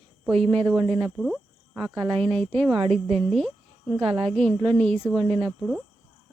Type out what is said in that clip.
పొయ్యి మీద వండినప్పుడు ఆ కళాయిని అయితే వాడిద్దండి. ఇంకా అలాగే ఇంట్లో నీసు వండినప్పుడు.